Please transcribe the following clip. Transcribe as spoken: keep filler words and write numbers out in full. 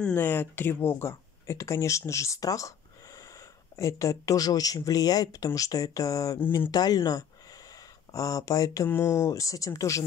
Тревога. Это, конечно же, страх. Это тоже очень влияет, потому что это ментально, поэтому с этим тоже.